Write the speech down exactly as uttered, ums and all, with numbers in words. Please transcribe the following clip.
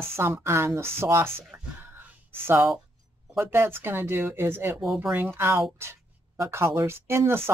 Some on the saucer. So what that's gonna do is it will bring out the colors in the saucer.